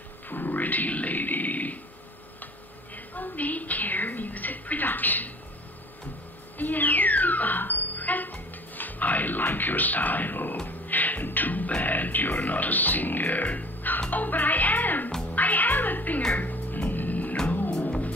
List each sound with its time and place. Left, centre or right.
0.3 s a sound: left
3.2 s a sound: left
6.6 s music: left
10.9 s beatboxing: left
14.1 s music: left
15.3 s cat: left
16.3 s music: left